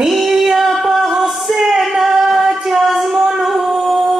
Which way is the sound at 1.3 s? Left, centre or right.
Centre.